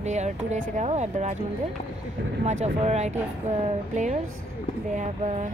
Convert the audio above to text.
Or 2 days ago at the Rajmandir. Much of a variety of players. They have.